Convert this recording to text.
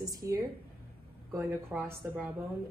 Is here, going across the brow bone.